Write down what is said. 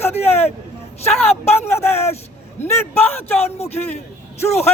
দিয়ে সারা বাংলাদেশ নির্বাচনমুখী শুরু হয়ে।